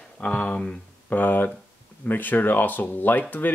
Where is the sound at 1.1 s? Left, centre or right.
Left.